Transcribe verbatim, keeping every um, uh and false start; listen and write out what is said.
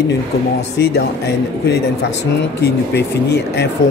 Nous commençons dans une, d'une façon qui nous peut finir.